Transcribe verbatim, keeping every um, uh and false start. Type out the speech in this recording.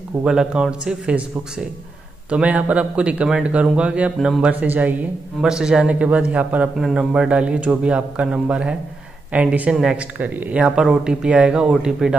Google account से, Facebook से। तो मैं यहाँ पर आपको रिकमेंड करूँगा कि आप नंबर से जाइए। नंबर से जाने के बाद यहाँ पर अपना नंबर डालिए, जो भी आपका नंबर है, एंड इसे नेक्स्ट करिए। यहाँ पर O T P आएगा, O T P.